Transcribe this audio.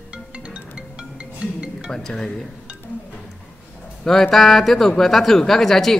Các bạn chờ này đi. Rồi ta tiếp tục ta thử các cái giá trị.